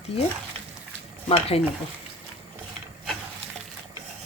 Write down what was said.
দিয়ে মাখাই নেব।